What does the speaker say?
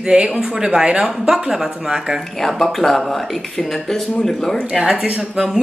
Idee om voor de Bayram baklava te maken. Ja, baklava. Ik vind het best moeilijk hoor. Ja, het is ook wel moeilijk.